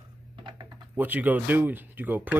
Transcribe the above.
What you go do is you go push.